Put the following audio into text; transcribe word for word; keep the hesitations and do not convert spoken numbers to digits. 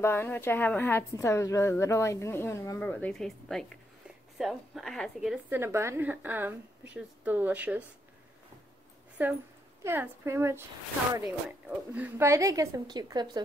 Bun, which I haven't had since I was really little. I didn't even remember what they tasted like. So I had to get a Cinnabon, um, which is delicious. So yeah, that's pretty much how our day went. But I did get some cute clips of